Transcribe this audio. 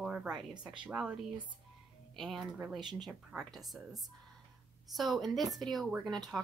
A variety of sexualities and relationship practices. So in this video, we're going to talk